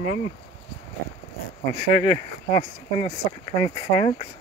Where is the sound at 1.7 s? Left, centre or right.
Left.